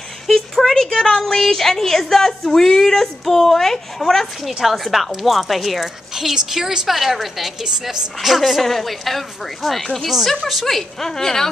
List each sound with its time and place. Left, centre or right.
0.7 s a woman's voice: centre
6.1 s a woman's voice: centre
6.9 s a woman's voice: centre